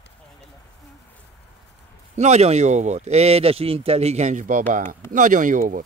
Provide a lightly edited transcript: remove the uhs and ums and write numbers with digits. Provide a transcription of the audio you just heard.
Nagyon jó volt. Édes, intelligens babám. Nagyon jó volt.